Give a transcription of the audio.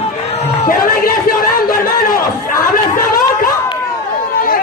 Quiero la iglesia orando, hermanos. Abre esa boca.